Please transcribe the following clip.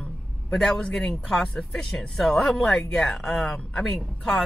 But that was getting cost efficient. So I'm like, yeah, I mean, cost.